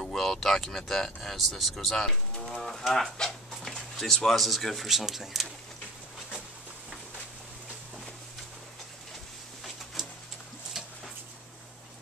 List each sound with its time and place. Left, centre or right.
0.0 s speech: centre
10.0 s pigeon: centre